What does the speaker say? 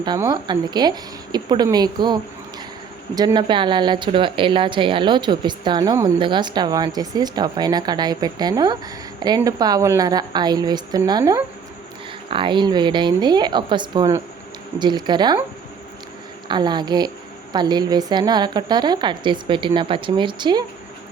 ఉంటాము. అందుకే ఇప్పుడు మీకు జొన్న ప్యాలాల చుడవ ఎలా చేయాలో చూపిస్తాను. ముందుగా స్టవ్ ఆన్ చేసి స్టవ్ పైన కడాయి పెట్టాను. 2 పావులన్నర ఆయిల్ వేస్తున్నాను. ఆయిల్ వేడైంది. ఒక స్పూన్ జీలకర్ర, అలాగే పల్లీలు వేసాను అరకట్టర, కట్ చేసి పెట్టిన పచ్చిమిర్చి.